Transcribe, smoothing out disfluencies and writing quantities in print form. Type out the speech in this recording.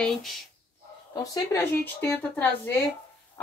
Então, sempre a gente tenta trazer.